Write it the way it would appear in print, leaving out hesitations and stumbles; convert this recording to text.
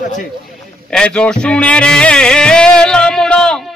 ए जो सुणे रे लामणो।